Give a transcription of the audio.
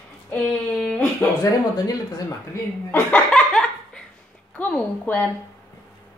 E No, useremo Daniele Casematter. Vieni. Comunque.